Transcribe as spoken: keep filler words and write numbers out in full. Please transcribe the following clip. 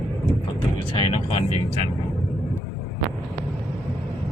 ประตูชัยนครเวียงจันทร์ครับ